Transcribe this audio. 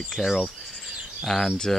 Care of, and